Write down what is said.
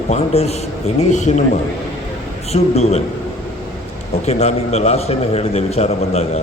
Point is, any cinema should do well, okay? ನಾನು ನಿನ್ನ last time ಹೇಳಿದೆ ವಿಚಾರ ಬಂದಾಗ.